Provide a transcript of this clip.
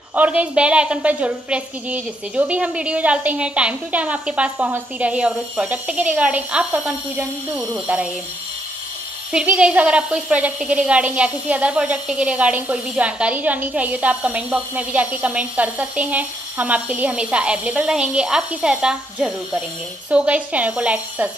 और guys bell icon पर जरूर प्रेस कीजिए, जिससे जो भी हम वीडियो डालते हैं time to time आपके पास पहुंचती रहे और उस प्रोजेक्ट के रिगार्डिंग आपका कंफ्यूजन दूर होता रहे। फिर भी गाइस अगर आपको इस प्रोजेक्ट के रिगार्डिंग या किसी अदर प्रोजेक्ट के रिगार्डिंग कोई भी जानकारी जाननी चाहिए तो आप कमेंट बॉक्स में भी जाके कमेंट कर सकते हैं। हम आपके लिए हमेशा अवेलेबल रहेंगे, आपकी सहायता जरूर करेंगे। So guys channel को लाइक, सब्सक्राइब।